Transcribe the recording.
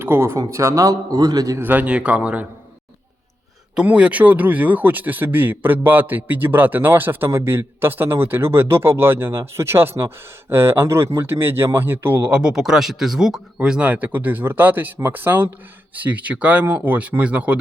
Додатковий функціонал у вигляді задньої камери. Тому, якщо, друзі, ви хочете собі придбати, підібрати на ваш автомобіль та встановити любе доп. Обладнання, сучасну Android мультимедіа магнітолу або покращити звук, ви знаєте, куди звертатись. MaxSound. Всіх чекаємо. Ось ми знаходимося.